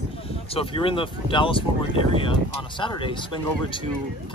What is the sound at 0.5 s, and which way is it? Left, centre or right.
Speech, centre.